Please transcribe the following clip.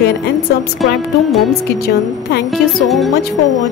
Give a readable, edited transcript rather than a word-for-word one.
Share and subscribe to Mom's Kitchen. Thank you so much for watching.